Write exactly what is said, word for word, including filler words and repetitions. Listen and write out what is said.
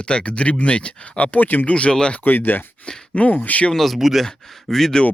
Так дрібнить, а потім дуже легко йде. Ну, ще в нас буде відео.